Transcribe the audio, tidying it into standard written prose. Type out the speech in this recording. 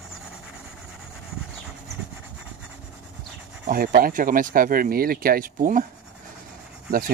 Ó, reparem que já começa a ficar vermelho aqui a espuma da